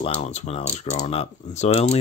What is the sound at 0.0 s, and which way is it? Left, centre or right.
Speech, left.